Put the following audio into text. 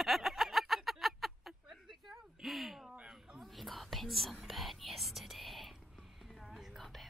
Where did it go? He got a bit sunburnt yesterday. He's got a bit